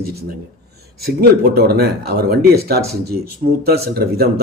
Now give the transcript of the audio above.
செஞ்சுட்டு இருந்தாங்க. சிக்னல் போட்ட உடனே அவர் வண்டியை ஸ்டார்ட் செஞ்சு ஸ்மூத்தாக சென்ற விதம்.